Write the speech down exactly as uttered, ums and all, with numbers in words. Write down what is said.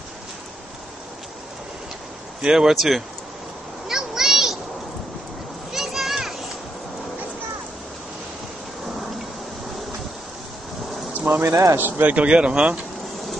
Yeah, where to? No, wait! There's Ash. Let's go. It's Mommy and Ash. Better go get them, huh?